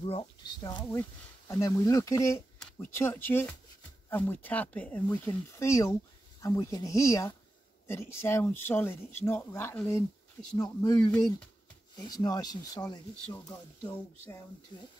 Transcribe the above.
Rock to start with, and then we look at it, we touch it, and we tap it, and we can feel and we can hear that it sounds solid. It's not rattling, it's not moving, it's nice and solid. It's sort of got a dull sound to it.